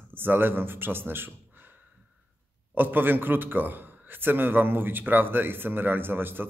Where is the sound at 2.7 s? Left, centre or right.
Right.